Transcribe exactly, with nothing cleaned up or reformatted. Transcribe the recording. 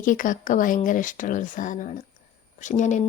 എനിക്ക് കക്ക ഭയങ്കര ഇഷ്ടമുള്ളൊരു സാധനമാണ്. പക്ഷെ ഞാൻ.